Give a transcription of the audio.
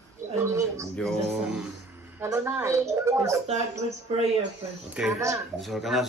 Yung We start with prayer first. Okay, dasal ka na.